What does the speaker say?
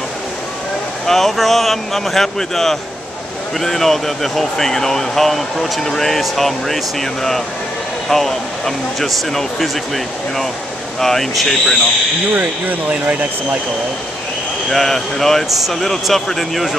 Overall, I'm happy with the whole thing. You know, how I'm approaching the race, how I'm racing, and how I'm just physically in shape right now. And you were in the lane right next to Michael, right? Yeah, it's a little tougher than usual.